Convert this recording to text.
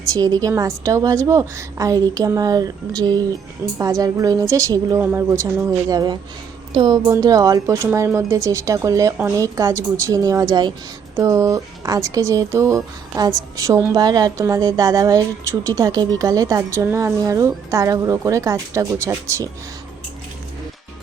এদিকে মাছটাও ভাজবো, আর এদিকে আমার যেই বাজারগুলো এনেছে সেগুলোও আমার গোছানো হয়ে যাবে। তো বন্ধুরা, অল্প সময়ের মধ্যে চেষ্টা করলে অনেক কাজ গুছিয়ে নেওয়া যায়। তো আজকে যেহেতু আজ সোমবার আর তোমাদের দাদাভাইয়ের ছুটি থাকে বিকালে, তার জন্য আমি আরও তাড়াহুড়ো করে কাজটা গোছাচ্ছি।